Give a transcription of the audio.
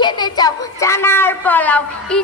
খেতে চাও চানার পোলাও।